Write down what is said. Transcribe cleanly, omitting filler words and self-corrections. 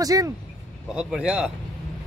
Machine? बहुत बढ़िया।